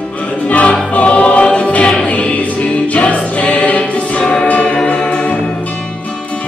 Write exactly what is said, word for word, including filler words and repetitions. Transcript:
But not for the families who just live to serve.